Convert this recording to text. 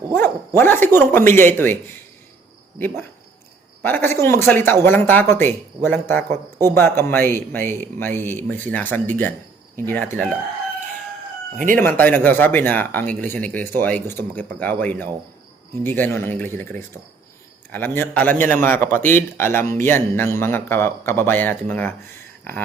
Wala sigurong pamilya ito eh. Di ba? Para kasi kung magsalita, walang takot eh. Walang takot. O baka may sinasandigan. Hindi natin alam. Hindi naman tayo nagsasabi na ang Iglesia ni Cristo ay gusto makipag-away. No. Hindi ganoon ang Iglesia ni Cristo. Alam niya ng mga kapatid, alam yan ng mga kababayan natin, mga